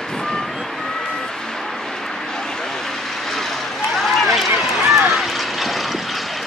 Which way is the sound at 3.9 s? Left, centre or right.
Centre.